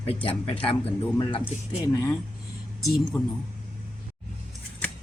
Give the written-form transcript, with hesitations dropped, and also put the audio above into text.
ไปจ๋ำไปทำกั๋นดู มันลำแต๊ๆ นะ จิมก่อนเนาะ